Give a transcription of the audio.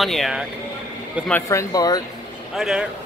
Pontiac with my friend Bart. Hi there.